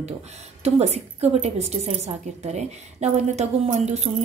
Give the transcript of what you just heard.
ತುಂಬ ಸಿಕ್ಕಾಪಟ್ಟೆ ಪೆಸ್ಟಿಸೈಡ್ಸ್ ಹಾಕಿರ್ತಾರೆ. ನಾವು ಅದನ್ನ ತಗೊಂಬಂದು ಸುಮ್ಮನೆ.